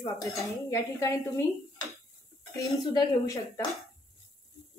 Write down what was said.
वापरत आहे. या ठिकाणी तुम्ही क्रीमसुद्धा घेऊ शकता.